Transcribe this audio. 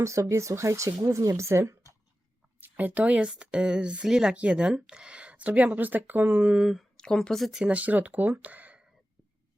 Sobie, słuchajcie, głównie bzy. To jest z Lilac 1. Zrobiłam po prostu taką kompozycję na środku.